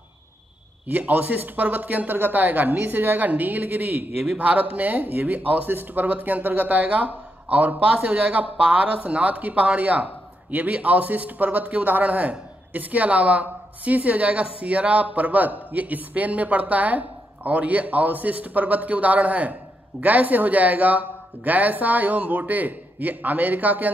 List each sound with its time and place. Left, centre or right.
0.8 s speech: right